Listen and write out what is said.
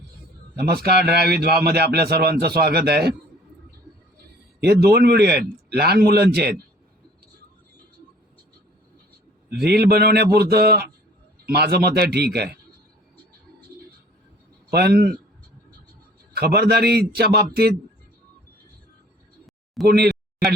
नमस्कार, drive with भामध्ये आपल्या सर्वांचं स्वागत आहे. हे दोन व्हिडिओ आहेत, लहान मुलांचे आहेत. रील बनवण्यापुरतं माझं मत आहे ठीक आहे, पण खबरदारीच्या बाबतीत कोणी.